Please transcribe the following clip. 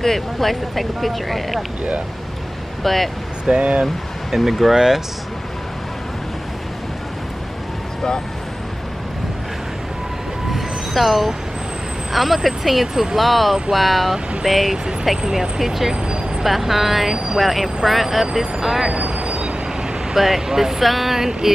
Good place to take a picture at. Yeah. But stand in the grass. Stop. So I'm gonna continue to vlog while Babes is taking me a picture behind, well, in front of this art. But the sun